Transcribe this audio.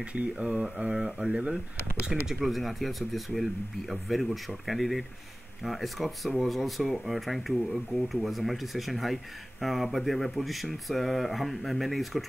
A level. उसके नीचे closing आती है, so this will be a very good short candidate. Escorts was also trying to go towards a multi-session high, but there were positions. मैंने इसको